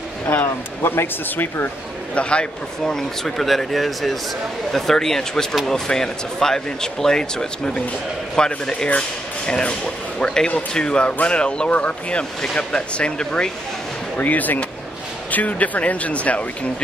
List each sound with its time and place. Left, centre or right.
0.3 s speech: left
2.1 s speech: left
14.1 s speech: left